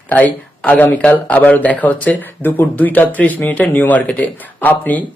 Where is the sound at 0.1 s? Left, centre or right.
Left.